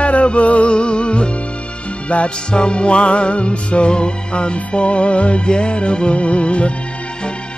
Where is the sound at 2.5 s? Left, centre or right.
Left.